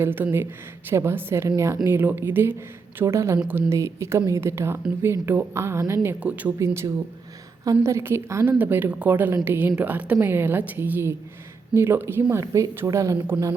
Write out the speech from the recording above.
వెళ్తుంది. శభాష్ శరణ్య, నీలో ఇదే చూడాలనుకుంది. ఇక మీదట నువ్వేంటో ఆ అనన్యకు చూపించు. అందరికీ ఆనందభైరవి కోడలంటే ఏంటో అర్థమయ్యేలా చెయ్యి. నీలో ఈ మార్పే చూడాలనుకున్నాను.